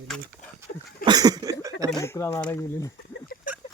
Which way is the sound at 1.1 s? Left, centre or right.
Centre.